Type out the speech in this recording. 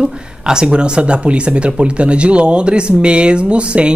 A segurança da Polícia Metropolitana de Londres, mesmo sem